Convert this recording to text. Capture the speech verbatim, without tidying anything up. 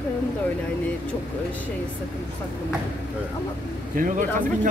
Hanım da öyle hani çok şey sakın saklamadık. Evet. Ama biraz Genel olarak sen de bir